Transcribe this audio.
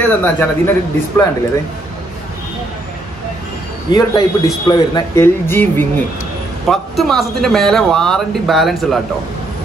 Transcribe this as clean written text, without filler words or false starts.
എന്താ വെച്ചാൽ ഇതിനൊരു ഡിസ്പ്ലേ ഉണ്ടല്ലേ, ഈ ഒരു ടൈപ്പ് ഡിസ്പ്ലേ വരുന്ന LG wing 10 മാസത്തിന്റെ മേലെ വാറണ്ടി ബാലൻസ് ഉള്ള കേട്ടോ.